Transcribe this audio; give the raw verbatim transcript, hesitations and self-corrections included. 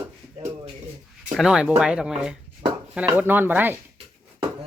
โดย ขะน้อยบ่ไหวดอกไหมขะน้อยอดนอนบ่ได้